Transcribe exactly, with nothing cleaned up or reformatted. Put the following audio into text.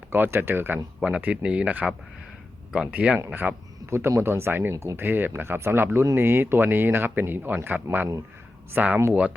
ก็จะเจอกันวันอาทิตย์นี้นะครับ ก่อนเที่ยงนะครับ พุทธมณฑลสายหนึ่งกรุงเทพนะครับสำหรับรุ่นนี้ตัวนี้นะครับเป็นหินอ่อนขัดมัน สามหัว